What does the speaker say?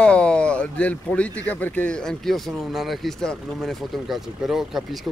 Del politica, perché anch'io sono un anarchista, non me ne fotte un cazzo, però capisco.